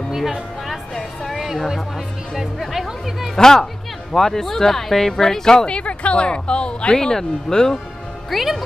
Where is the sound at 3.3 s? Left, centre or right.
Centre.